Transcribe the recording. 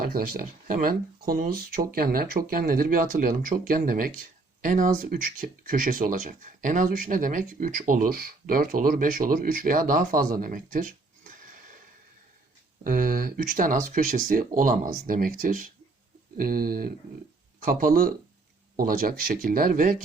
Arkadaşlar hemen konumuz çokgenler. Çokgen nedir bir hatırlayalım. Çokgen demek en az 3 köşesi olacak. En az 3 ne demek? 3 olur, 4 olur, 5 olur, 3 veya daha fazla demektir. 3'ten az köşesi olamaz demektir. Kapalı olacak şekiller ve